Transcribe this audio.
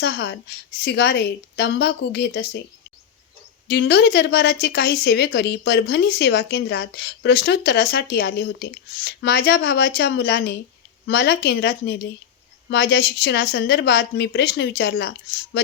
मांसाहार, सिगारेट, तंबाखू घेत असे. दिंडोरी दरबाराचे काही सेवेकरी परभणी सेवा केंद्रात प्रश्नोत्तरासाठी आले होते. माझ्या भावाच्या मुलाने मला केंद्रात नेले. माझ्या शिक्षणासंदर्भात मी प्रश्न विचारला व.